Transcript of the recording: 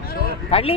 పల్లి.